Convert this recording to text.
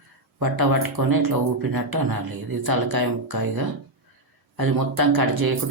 బట్ట పట్టుకొని ఇట్లా ఊపినట్టు అనాలి. ఇది తలకాయ ముక్క. ఇక అది మొత్తం కట్ చేయకుండా.